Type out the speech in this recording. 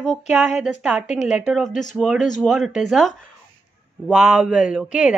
वो क्या है? The starting letter of this word is what? It is a vowel. Okay,